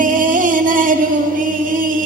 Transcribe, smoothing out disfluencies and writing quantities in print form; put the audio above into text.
Thenaruvi.